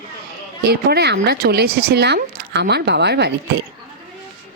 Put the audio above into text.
এরপরে আমরা চলে এসেছিলাম আমার বাবার বাড়িতে।